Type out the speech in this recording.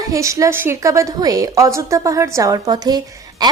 হেসলা সিরকাবাদ হয়ে অযোধ্যা পাহাড় যাওয়ার পথে।